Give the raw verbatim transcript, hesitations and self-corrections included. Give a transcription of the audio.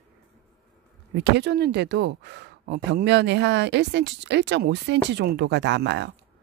이렇게 해줬는데도 어, 벽면에 한 일 센티미터, 일 점 오 센티미터 정도가 남아요.